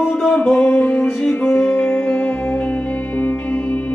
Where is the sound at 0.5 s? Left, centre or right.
Left.